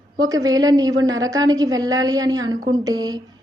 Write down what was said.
ఒకవేళ నీవు నరకానికి వెళ్ళాలి అని అనుకుంటే.